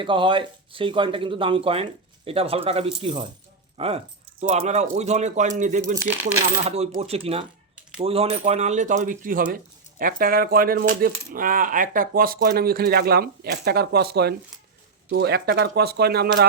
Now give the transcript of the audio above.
হয় সেই কয়েনটা কিন্তু দামি কয়েন, এটা ভালো টাকা বিক্রি হয়। হ্যাঁ, তো আপনারা ওই ধরনের কয়েন নিয়ে দেখবেন, চেক করবেন আপনার হাতে ওই পড়ছে কি না। তো ওই ধরনের কয়েন আনলে তবে বিক্রি হবে। 1 টাকার কয়েনের মধ্যে একটা ক্রস কয়েন আমি এখানে রাখলাম, 1 টাকার ক্রস কয়েন। তো 1 টাকার ক্রস কয়েন আপনারা।